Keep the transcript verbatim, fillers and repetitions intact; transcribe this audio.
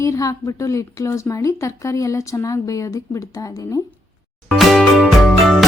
ನೀರು ಹಾಕ್ಬಿಟ್ಟು lid close ಮಾಡಿ ತರಕಾರಿ ಎಲ್ಲ ಚೆನ್ನಾಗಿ ಬೇಯೋದಕ್ಕೆ ಬಿಡ್ತಾ ಇದ್ದೀನಿ.